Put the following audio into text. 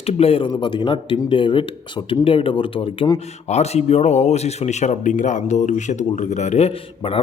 Next player வந்து பார்த்தீங்கன்னா Tim David. So dim டேவிட்டை பொறுத்த வரைக்கும் ஆர்சிபியோட ஓவர்சீஸ் ஃபினிஷர் அப்படிங்கிற அந்த ஒரு விஷயத்துக்குள் இருக்கிறாரு. பட்